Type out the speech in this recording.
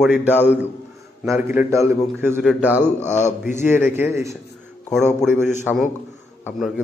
ডাল, নারকেলের ডাল এবং খেজুরের ডাল ভিজিয়ে রেখে এই ঘরোয়া পরিবেশের শামুক আপনার।